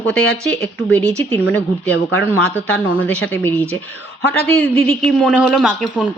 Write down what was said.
কোথায় যাচ্ছি? একটু বেরিয়েছি, তিন বোনে ঘুরতে যাবো, কারণ মা তো তার ননদের সাথে বেরিয়েছে। হঠাৎই দিদি কি মনে হলো মাকে ফোন।